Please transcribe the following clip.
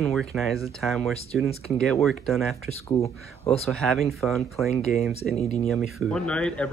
Worknight is a time where students can get work done after school, while also having fun, playing games, and eating yummy food. One night.